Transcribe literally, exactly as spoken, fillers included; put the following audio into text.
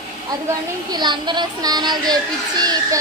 అదిగోండి, ఇంక వీళ్ళందరూ స్నానాలు చేపించి.